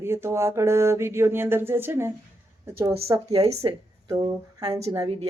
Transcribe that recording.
તો આગળ વિડીયોની અંદર જે છે ને, જો શક્ય હશે તો સાંજના વિડીયો.